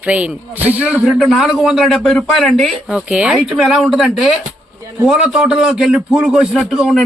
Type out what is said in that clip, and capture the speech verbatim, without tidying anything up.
Print. Digital print నాలుగు వందల డెబ్బై రూపాయలండి. ఓకే. ఐటమ్ ఎలా ఉంటదంటే పూల తోటలోకి వెళ్ళి పూలు కోసినట్టుగా ఉండండి.